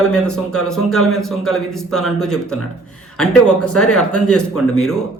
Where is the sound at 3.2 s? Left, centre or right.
Centre.